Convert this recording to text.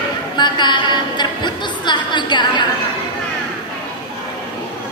Maka terputuslah tiga anak.